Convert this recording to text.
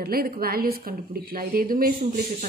இதுக்கு வேல்யூஸ் கண்டுபிடிக்கலாம். இது எதுவுமே சிம்பிளிஃபை.